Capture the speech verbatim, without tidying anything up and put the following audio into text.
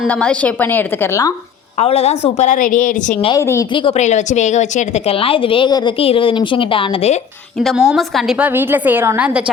அந்த மாதிரி ஷேப் பண்ணி எடுத்துக்கலாம். அவ்வளோதான், சூப்பராக ரெடி ஆகிடுச்சிங்க. இது இட்லி கொப்பரையில் வச்சு வேக வச்சு எடுத்துக்கலாம். இது வேகிறதுக்கு இருபது நிமிஷம் கிட்ட ஆனது. இந்த மோமோஸ் கண்டிப்பாக வீட்டில் செய்கிறோன்னா இந்த.